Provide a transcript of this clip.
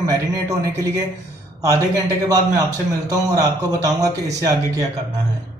Marinate होने के लिए। आधे घंटे के बाद मैं आपसे मिलता हूं और आपको बताऊंगा कि इससे आगे क्या करना है।